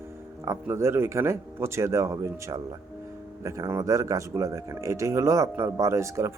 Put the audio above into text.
আপনাদের ওইখানে পৌঁছে দেওয়া হবে ইনশাআল্লাহ। দেখেন আমাদের গাছগুলো দেখেন, এটাই হলো আপনার 12 স্কোয়ার।